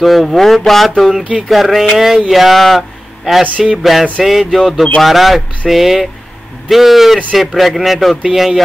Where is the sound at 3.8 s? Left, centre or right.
Centre.